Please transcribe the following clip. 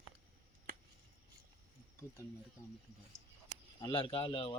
உப்பு தன்மை இருக்கா மட்டும் பாரு. நல்லா இருக்கா இல்லை?